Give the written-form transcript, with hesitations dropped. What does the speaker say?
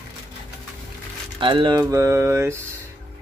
Halo bos.